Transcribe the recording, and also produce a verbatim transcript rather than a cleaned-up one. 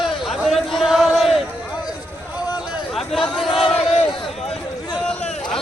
అభివృద్ధి రావాలి, అభివృద్ధి రావాలి.